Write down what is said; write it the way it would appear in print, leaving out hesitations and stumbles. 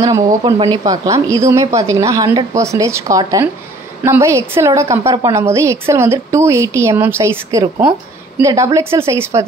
நம்ம ஓப்பன் பண்ணி பார்க்கலாம். இதுவுமே பார்த்தீங்கன்னா 100% காட்டன். நம்ம எக்ஸலோட கம்பேர் பண்ணும்போது எக்ஸல் வந்து 280 mm சைஸ்க்கு இருக்கும். இந்த XXL size.